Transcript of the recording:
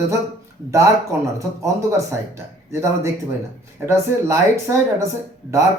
অর্থাৎ dark corner, অর্থাৎ অন্ধকার সাইডটা যেটা আমরা দেখতে পাই না। এটা আছে লাইট সাইড, এটা আছে ডার্ক।